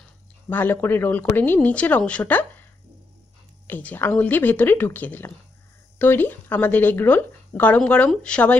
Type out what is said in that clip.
ভালো করে রোল করে নিয়ে নিচের অংশটা এই যে আঙুল দিয়ে ভেতরে ঢুকিয়ে দিলাম। তৈরি আমাদের এগ রোল। গরম গরম সবাই।